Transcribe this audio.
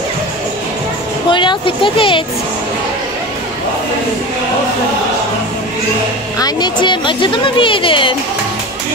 Poyraz dikkat et. Anneciğim acıdı mı bir yerin?